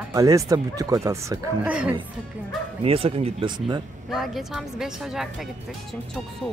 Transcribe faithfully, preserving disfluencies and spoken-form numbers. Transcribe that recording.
Alesta Butik Otel, sakın gitmeyin. Sakın gitmeyin. Niye sakın gitmesinler? Ya geçen biz beş Ocak'ta gittik çünkü çok soğuk.